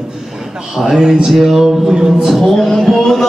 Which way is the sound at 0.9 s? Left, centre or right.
Centre.